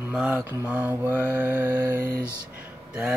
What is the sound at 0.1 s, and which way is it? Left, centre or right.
Mantra, centre.